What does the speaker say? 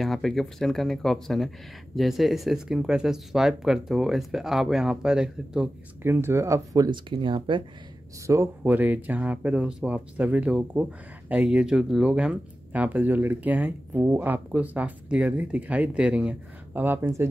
यहाँ पे gift send करने का ऑप्शन है। जैसे इस स्क्रीन को ऐसे स्वाइप करते हो, इस पर आप यहाँ पर देख सकते हो कि स्क्रीन जो है अब फुल स्क्रीन यहाँ पे शो हो रही है। जहाँ पे दोस्तों आप सभी लोगों को ये जो लोग हैं यहाँ पर जो लड़कियाँ हैं वो आपको साफ क्लियरली दिखाई दे रही हैं। अब आप इनसे।